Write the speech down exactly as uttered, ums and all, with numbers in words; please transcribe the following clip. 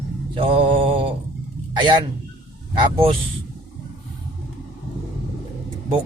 So, ayan. Tapos,